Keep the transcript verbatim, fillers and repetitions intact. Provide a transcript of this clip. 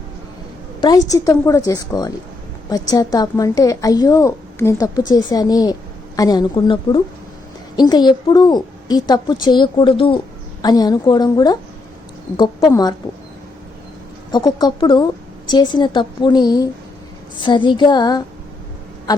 ప్రాయశ్చిత్తం కూడా చేసుకోవాలి. పశ్చాత్తాపం అంటే అయ్యో నేను తప్పు చేశానే అని అనుకున్నప్పుడు ఇంకా ఎప్పుడూ ఈ తప్పు చేయకూడదు అని అనుకోవడం కూడా గొప్ప మార్పు. ఒక్కొక్కప్పుడు చేసిన తప్పుని సరిగా.